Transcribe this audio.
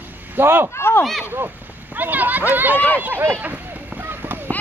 走。哦。